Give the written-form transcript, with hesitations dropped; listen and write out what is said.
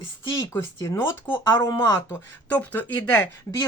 Стійкості, нотку аромату. Тобто іде.